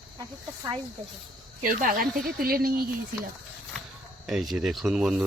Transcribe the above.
এক একটা সাইজ দেখে। এই বাগান থেকে তুলে নিয়ে গিয়েছিলাম। এই যে দেখুন বন্ধু।